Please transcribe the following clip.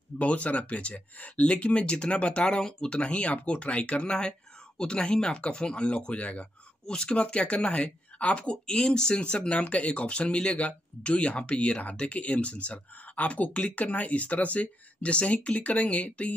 बहुत सारा पेज है, लेकिन मैं जितना बता रहा हूँ उतना ही आपको ट्राई करना है, उतना ही में आपका फ़ोन अनलॉक हो जाएगा। उसके बाद क्या करना है, आपको एम सेंसर नाम का एक ऑप्शन मिलेगा जो यहाँ पे ये रहा, देखिए एम सेंसर, आपको क्लिक करना है इस तरह से। जैसे ही क्लिक करेंगे तो